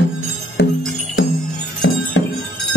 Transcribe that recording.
(no speech)